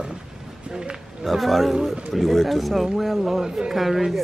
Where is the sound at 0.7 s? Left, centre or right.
Right.